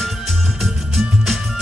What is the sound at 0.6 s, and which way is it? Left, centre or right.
Music, centre.